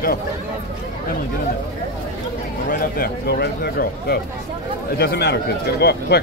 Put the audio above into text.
Go. Emily, get in there. Go right up there. Go right up to that girl. Go. It doesn't matter, kids. Gotta go up. Quick.